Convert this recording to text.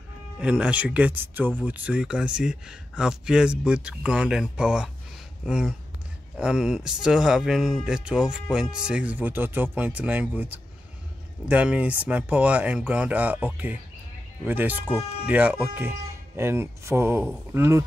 And I should get 12 volts. So you can see I've pierced both ground and power. I'm still having the 12.6 volt or 12.9 volt. That means my power and ground are okay with the scope. They are okay. And for load.